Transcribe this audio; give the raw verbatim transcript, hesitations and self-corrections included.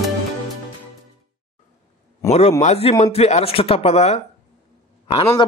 మరో మాజీ మంత్రి అరెస్టు తప్పదా? ఆనంద.